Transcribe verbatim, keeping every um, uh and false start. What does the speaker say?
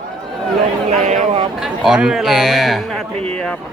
ลงแล้วครับ อ่อนแอ ใช้เวลาไม่ถึงนาทีครับ